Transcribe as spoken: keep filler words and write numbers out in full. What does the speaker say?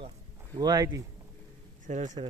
गोवा आहे ती सरळ सरळ.